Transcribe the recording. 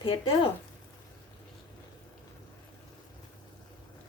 ผ็ดเด้อ